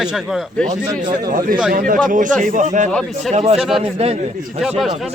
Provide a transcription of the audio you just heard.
Abi şu anda çoğu şey bak ben site başkanıyım değil mi? Site başkanı.